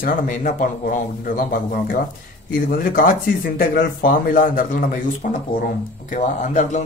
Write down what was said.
நம்ம என்ன பண்ண போகிறோம் அப்படின்றதான் பார்க்க போகிறோம், ஓகேவா? இதுக்கு வந்துட்டு காச்சிஸ் இன்டெக்ரல் ஃபார்முலா இந்த இடத்துல நம்ம யூஸ் பண்ண போகிறோம், ஓகேவா? அந்த இடத்துல.